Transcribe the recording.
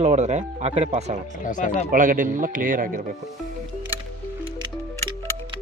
ಹೊಡೆದ್ರೆ ಆ ಕಡೆ ಪಾಸ್ ಆಗುತ್ತೆ, ಒಳಗಡೆ ಎಲ್ಲ ಕ್ಲಿಯರ್ ಆಗಿರಬೇಕು.